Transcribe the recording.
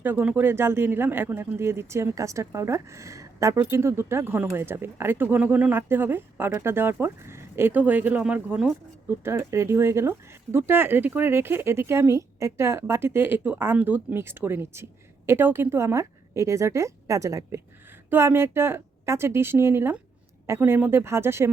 ঘন করে জাল দিয়ে নিলাম। এখন এখন দিয়ে দিচ্ছি আমি কাস্টার্ড পাউডার। তারপর কিন্তু দুধটা ঘন হয়ে যাবে। আর একটু ঘন ঘন নাড়তে হবে পাউডারটা দেওয়ার পর। এই তো হয়ে গেল আমার ঘন দুধটা রেডি হয়ে গেল। দুধটা রেডি করে রেখে এদিকে আমি একটা বাটিতে একটু আম দুধ মিক্সড করে নিচ্ছি। এটাও কিন্তু আমার এই ডেজার্টে কাজে লাগবে। তো আমি একটা কাচের ডিশ নিয়ে নিলাম। এখন এর মধ্যে ভাজা।